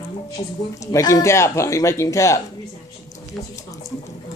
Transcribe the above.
Make him tap, honey. Make him tap.